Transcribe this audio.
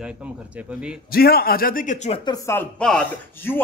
कम खर्चे पर भी। जी हाँ, आजादी के 74 साल बाद युवा।